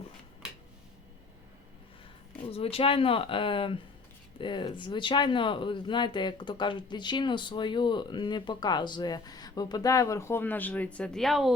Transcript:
Звичайно, знаєте, як то кажуть, личину свою не показує. Випадає Верховна Жриця. Дьявол.